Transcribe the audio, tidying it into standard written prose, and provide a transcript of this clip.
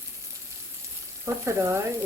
버터를.